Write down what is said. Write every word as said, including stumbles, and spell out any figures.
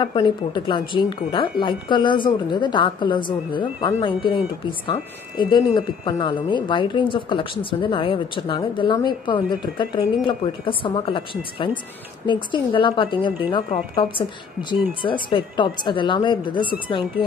பண்ணி போட்டுக்கலாம். ஜீன் கூட லைட் கலர்ஸும் இருந்தது, டார்க் கலர்ஸும் இருந்தது. One ninety nine rupees தான் எது நீங்கள் பிக் பண்ணாலுமே. Wide range of collections வந்து நிறைய வச்சிருந்தாங்க. இதெல்லாமே இப்போ வந்துட்டு இருக்க ட்ரெண்டிங்கில் போயிட்டு இருக்க செம்ம collections friends. Next இதெல்லாம் பார்த்தீங்க அப்படின்னா crop tops and jeans, sweat tops அதெல்லாமே இருந்தது. Six ninety.